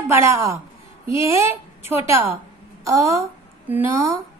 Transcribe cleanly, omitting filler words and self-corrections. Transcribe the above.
बड़ा आ, ये है छोटा आ, अ न।